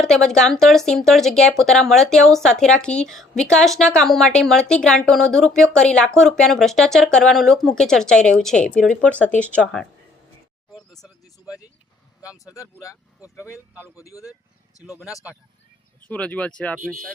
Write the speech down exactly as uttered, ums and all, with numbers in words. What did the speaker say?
તેમજ ગામતળ સીમતળ જગ્યાએ પોતાના મળતિયાઓ સાથે રાખી વિકાસના કામો માટે મળતી ગ્રાન્ટોનો દુરુપયોગ કરી લાખો રૂપિયાનો ભ્રષ્ટાચાર કરવાનો લોકમુખે ચર્ચાઈ રહ્યું છે. Bureau report, Satish Chauhan. Dasarathji Subaji, ગામ સરદારપુરા, પોસ્ટ રવેલ, તાલુકો દિયોદર, જિલ્લો બનાસકાંઠા. શું રજૂઆત છે આપની?